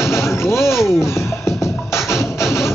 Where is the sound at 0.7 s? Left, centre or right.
Centre.